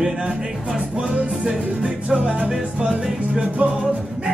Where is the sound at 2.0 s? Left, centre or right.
Right.